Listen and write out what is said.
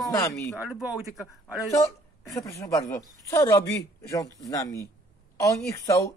Z nami. Ale Wojtek, ale... Co? Przepraszam bardzo, co robi rząd z nami? Oni chcą.